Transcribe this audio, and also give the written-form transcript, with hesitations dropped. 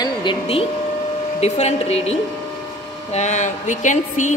Get the different reading. We can see.